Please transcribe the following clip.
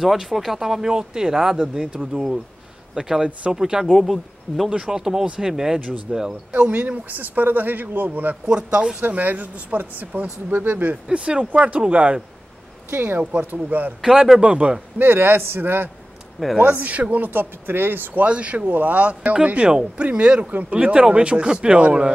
Episódio falou que ela estava meio alterada dentro daquela edição, porque a Globo não deixou ela tomar os remédios dela. É o mínimo que se espera da Rede Globo, né? Cortar os remédios dos participantes do BBB. E Ciro, quarto lugar. Quem é o quarto lugar? Kleber Bambam. Merece, né? Merece. Quase chegou no top 3, quase chegou lá. Um campeão. O primeiro campeão. né, Literalmente um campeão, né?